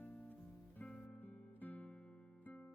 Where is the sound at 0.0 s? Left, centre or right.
Left.